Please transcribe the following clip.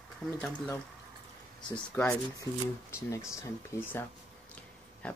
Comment down below. Subscribe if you're new. Till next time, peace out.